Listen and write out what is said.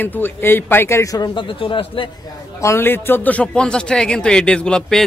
কিন্তু এই পাইকারি শোরুমটাতে চলে আসলে অনলি 1450 টাকায় কিন্তু এই ড্রেসগুলো পেয়ে।